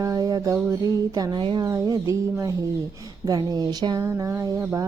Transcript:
గౌరీతనయాయ ధీమహి గణేశానాయ.